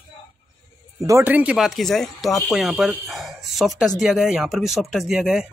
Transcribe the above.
Door trim की बात की जाए तो आपको यहाँ पर सॉफ्ट टच दिया गया है, यहाँ पर भी सॉफ्ट टच दिया गया है।